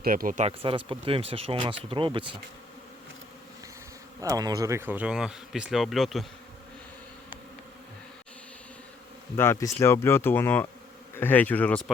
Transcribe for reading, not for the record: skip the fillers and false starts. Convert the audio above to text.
Тепло. Так, зараз подивимося, що у нас тут робиться. А, воно вже рихло, вже воно після обльоту. Да, після обльоту воно геть уже розпадає.